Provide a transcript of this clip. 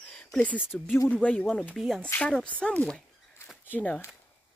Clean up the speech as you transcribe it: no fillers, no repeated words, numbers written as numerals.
Places to build where you want to be and start up somewhere, you know.